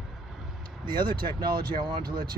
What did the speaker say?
The other technology I wanted to let you